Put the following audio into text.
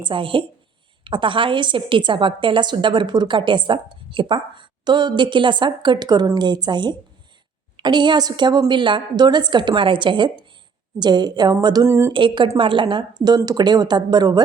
आहे. आता हा आहे शेपटीचा भाग, त्यालासुद्धा भरपूर काटे असतात. हे पहा, तो देखील असा कट करून घ्यायचा आहे. आणि ह्या सुक्या बोंबीलला दोनच कट मारायचे आहेत, जे मधून एक कट मारला ना दोन तुकडे होतात बरोबर.